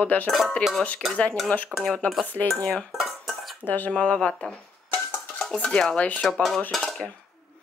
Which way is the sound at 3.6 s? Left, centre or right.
Left.